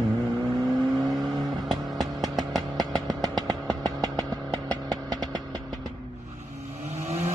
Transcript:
(no speech)